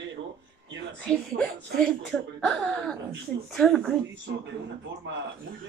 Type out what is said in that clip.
Centor. Hizo de una forma muy.